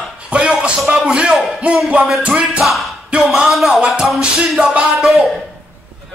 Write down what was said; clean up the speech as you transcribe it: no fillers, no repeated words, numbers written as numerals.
Kwa hiyo kwa sababu hiyo Mungu ametuita, ndio maana watamshinda bado.